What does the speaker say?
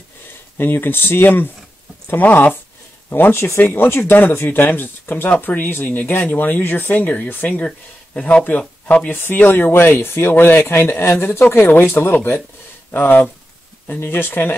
And you can see them come off. And once you've done it a few times, it comes out pretty easily. And again, you want to use your finger. Your finger can help you feel your way. You feel where that kind of ends, and it's okay to waste a little bit. And you just kind of